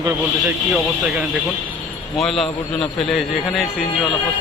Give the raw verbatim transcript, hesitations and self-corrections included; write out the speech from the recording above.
করে বলতে চাই, কী অবস্থা এখানে দেখুন, ময়লা আবর্জনা ফেলে এই যে এখানে সিএনজিওয়ালা।